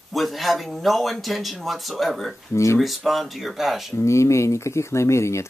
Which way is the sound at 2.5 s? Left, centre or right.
Left.